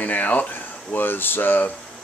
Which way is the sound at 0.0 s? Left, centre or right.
Left.